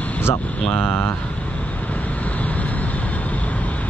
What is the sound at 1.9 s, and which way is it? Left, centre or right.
Vehicle, left.